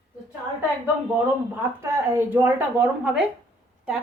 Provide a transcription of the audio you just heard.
তো চালটা একদম গরম, ভাতটা এই জলটা গরম হবে।